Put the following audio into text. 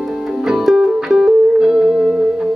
(no speech)